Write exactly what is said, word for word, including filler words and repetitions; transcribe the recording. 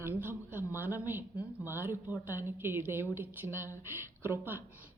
గ్రంథముగా మనమే మారిపోవటానికి దేవుడిచ్చిన కృప.